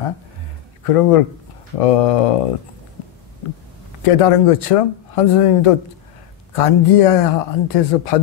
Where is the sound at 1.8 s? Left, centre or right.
Left.